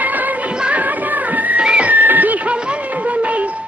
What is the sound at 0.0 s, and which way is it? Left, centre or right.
Music of bollywood, right.